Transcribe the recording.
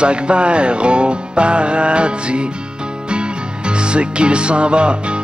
Sac vert au paradis, c'est qu'il s'en va.